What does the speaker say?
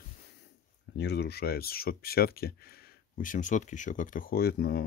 Они разрушаются. 650-ки, 800-ки еще как-то ходят, но